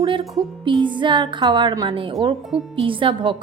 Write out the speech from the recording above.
খুব পিৎজা খাওয়ার, মানে ওর খুব পিৎজা ভক্ত।